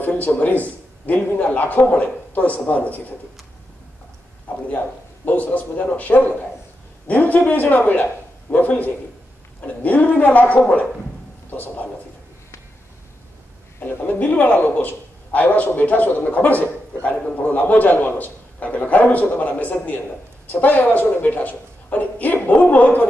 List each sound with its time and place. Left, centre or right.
0.0 s a man's voice: left
4.6 s a man's voice: left
13.7 s a man's voice: left